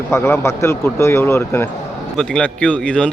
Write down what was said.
பார்க்கலாம் பக்தர்கள் கூட்டம் எவ்வளோ இருக்குன்னு. பார்த்தீங்களா க்யூ இது வந்து.